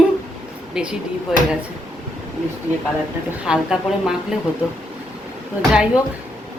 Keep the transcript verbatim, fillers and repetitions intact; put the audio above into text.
বেশি ডিপ হয়ে গেছে লিপস্টিকের কালারটা, একটু হালকা করে মাখলে হতো। তো যাই হোক।